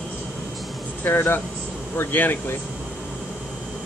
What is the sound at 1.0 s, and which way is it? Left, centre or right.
A man's voice, left.